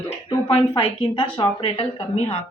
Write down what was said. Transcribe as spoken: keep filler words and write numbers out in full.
Two point ಫೈವ್ಗಿಂತ shop ರೇಟಲ್ಲಿ ಕಮ್ಮಿ.